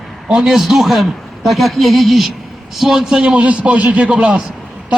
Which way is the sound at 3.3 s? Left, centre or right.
Right.